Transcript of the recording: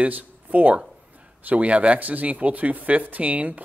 Is 4. So we have x is equal to 15.